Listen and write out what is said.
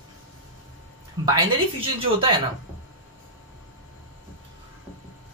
binary fission जो होता है ना,